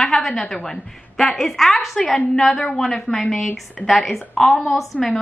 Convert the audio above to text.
I have another one that is actually another one of my makes that is almost my